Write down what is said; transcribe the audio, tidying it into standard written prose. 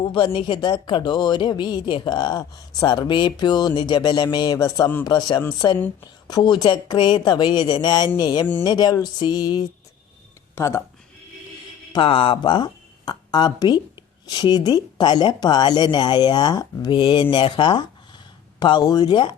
ഉപനിഹിത കഠോരവീര്യഃ സർവേഭ്യോ നിജബലമേവ സംപ്രശംസൻ ഭൂചക്രേ തവയജനാന്യയം നിരൗസീത്. പദം. പാപ അപി ക്ഷിതിതലപാലനായ വേനഃ പൗര.